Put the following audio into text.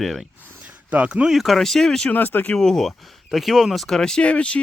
Гривень. Так, ну і Карасєвичі у нас такі вого. Такі у нас Карасєвичі.